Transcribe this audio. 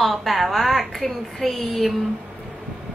ออกแบบว่าครีมครีม